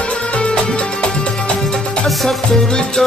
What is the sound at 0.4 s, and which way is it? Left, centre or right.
Music, left.